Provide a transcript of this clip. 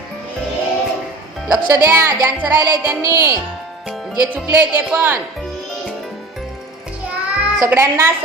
लक्ष द्या, ज्यांचं राहिलंय त्यांनी, जे चुकले ते पण. सगळ्यांना.